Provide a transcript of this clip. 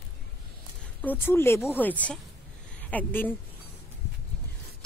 প্রচুর লেবু হয়েছে। একদিন।